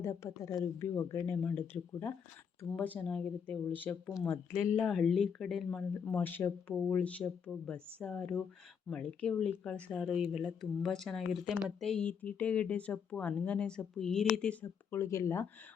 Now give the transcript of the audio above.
ದಪ್ಪ ಥರ ರುಬ್ಬಿ ಒಗ್ಗರಣೆ ಮಾಡಿದ್ರು ಕೂಡ ತುಂಬ ಚೆನ್ನಾಗಿರುತ್ತೆ ಹುಳ್ಸೊಪ್ಪು. ಮೊದಲೆಲ್ಲ ಹಳ್ಳಿ ಕಡೆ ಮಸೊಪ್ಪು, ಹುಳ್ಸೊಪ್ಪು, ಬಸ್ಸಾರು, ಮೊಳಕೆ ಹುರುಳಿಕಾಳು ಸಾರು ಇವೆಲ್ಲ ತುಂಬ ಚೆನ್ನಾಗಿರುತ್ತೆ. ಮತ್ತು ಈ ತೀಟೆಗೆಡ್ಡೆ ಸೊಪ್ಪು, ಅನ್ಗನೆ ಸೊಪ್ಪು ಈ ರೀತಿ ಸೊಪ್ಪುಗಳಿಗೆಲ್ಲ.